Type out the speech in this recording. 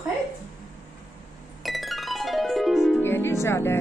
ديالي جا على.